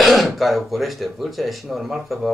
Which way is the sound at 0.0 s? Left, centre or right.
Centre.